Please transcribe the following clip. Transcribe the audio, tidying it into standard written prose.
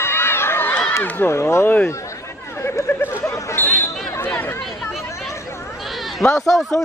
Rồi ôi. Vào sâu xuống.